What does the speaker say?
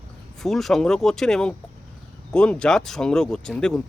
ফুল সংগ্রহ করছেন এবং কোন জাত সংগ্রহ করছেন। দেখুন।